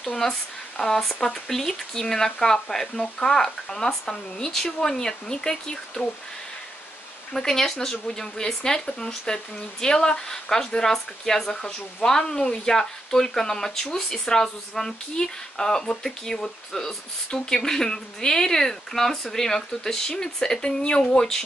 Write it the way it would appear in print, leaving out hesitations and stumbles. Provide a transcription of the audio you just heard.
Что у нас с-под плитки именно капает, но как? У нас там ничего нет, никаких труб. Мы, конечно же, будем выяснять, потому что это не дело. Каждый раз, как я захожу в ванну, я только намочусь, и сразу звонки, вот такие вот стуки, блин, в двери, к нам все время кто-то щимится. Это не очень.